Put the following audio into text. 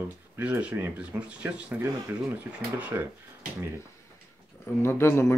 В ближайшее время, потому что сейчас, честно говоря, напряженность очень большая в мире. На данный момент.